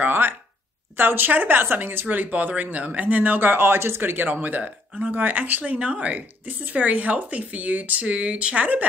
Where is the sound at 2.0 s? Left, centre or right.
Right.